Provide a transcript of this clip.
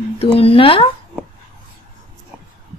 Tuna.